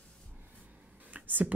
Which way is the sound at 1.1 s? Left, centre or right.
Right.